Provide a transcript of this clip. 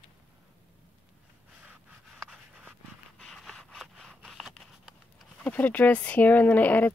I put a dress here and then I added